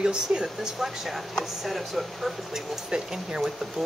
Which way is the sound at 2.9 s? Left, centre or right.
Centre.